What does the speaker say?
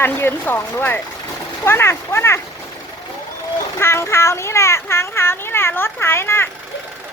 การยืนสองด้วย ว่าน่ะว่าน่ะ พังคราวนี้แหละ พังคราวนี้แหละ รถไถน่ะ